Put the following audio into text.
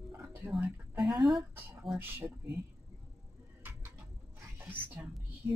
Do like that, or should we put this down here?